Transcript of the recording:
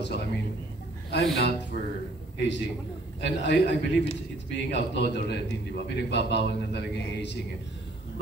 Also. I mean, I'm not for hazing. And I believe it's being outlawed already, di ba? Pinagbabawal na talaga yung hazing eh.